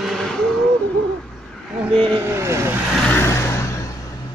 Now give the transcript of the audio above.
Mobil.